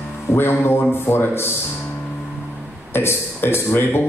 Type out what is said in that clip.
Well known for its rebels.